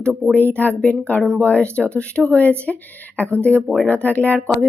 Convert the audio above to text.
পরেই থাকবেন, কারণ বয়স যথেষ্ট হয়েছে, এখন থেকে পরে না থাকলে আর কবে।